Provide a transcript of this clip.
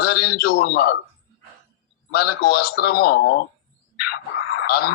ధరించి ఉన్నాడు. మనకు వస్త్రము.